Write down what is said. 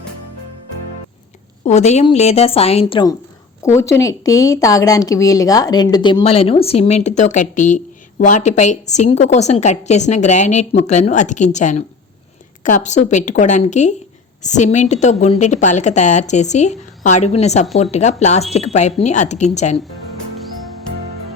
ఉదయం లేదా సాయంత్రం కూర్చుని టీ తాగడానికి వీలుగా రెండు దిమ్మలను సిమెంటుతో కట్టి వాటిపై సింక్ కోసం కట్ చేసిన గ్రానైట్ ముక్కలను అతికించాను. కప్స్ పెట్టుకోవడానికి సిమెంటుతో గుండ్రటి పలక తయారు చేసి అడుగున సపోర్టుగా ప్లాస్టిక్ పైప్ని అతికించాను.